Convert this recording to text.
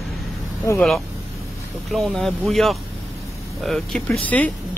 Donc voilà. Donc là on a un brouillard qui est pulsé.